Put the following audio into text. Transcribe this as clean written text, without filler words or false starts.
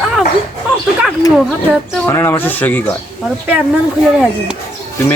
তো কাটবো হাতে হাতে। মানে আমার শিষ্য কি কয়? আর প্যান ম্যান খুলে রেখে দিবি। তুমি।